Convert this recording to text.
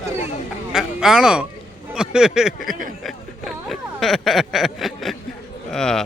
ആണോ? ആ.